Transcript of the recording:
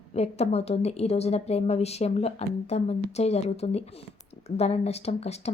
వ్యక్తమవుతుంది. ఈ రోజున ప్రేమ విషయంలో అంతా మంచిగా జరుగుతుంది. ధన నష్టం, కష్టం.